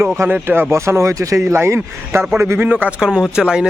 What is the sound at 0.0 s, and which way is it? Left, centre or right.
Speech, right.